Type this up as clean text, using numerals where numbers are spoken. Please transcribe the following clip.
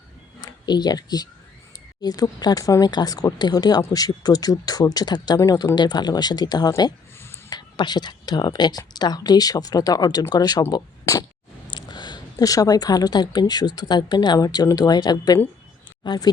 এই আর কি। ফেসবুক প্ল্যাটফর্মে কাজ করতে হলে অবশ্যই প্রচুর ধৈর্য থাকতে হবে, নতুনদের ভালোবাসা দিতে হবে, পাশে থাকতে হবে, তাহলেই সফলতা অর্জন করা সম্ভব। তো সবাই ভালো থাকবেন, সুস্থ থাকবেন, আমার জন্য দোয়াই রাখবেন। আর।